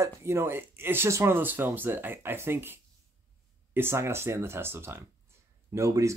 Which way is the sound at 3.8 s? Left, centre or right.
Right.